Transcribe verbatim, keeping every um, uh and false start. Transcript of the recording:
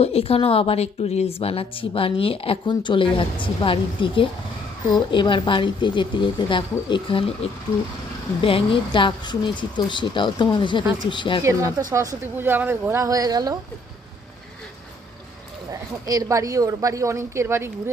তো এখানেও আবার একটু রিলস বানাচ্ছি, বানিয়ে এখন চলে যাচ্ছি বাড়ির দিকে। তো এবার বাড়িতে যেতে যেতে দেখো এখানে একটু ব্যাঙের ডাক শুনেছি, তো সেটাও তোমাদের সাথে একটু শেয়ার করলাম। মতো সরস্বতী পুজো আমাদের ঘোরা হয়ে গেল। এর বাড়ি ওর বাড়ি অনেকের বাড়ি ঘুরে।